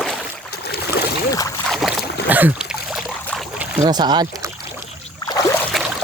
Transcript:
Nasaan?